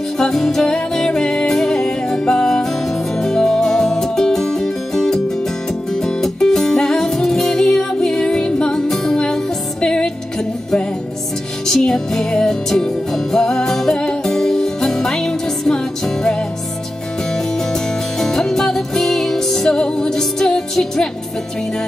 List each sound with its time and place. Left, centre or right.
0.2 s music: centre
11.6 s music: centre
18.2 s music: centre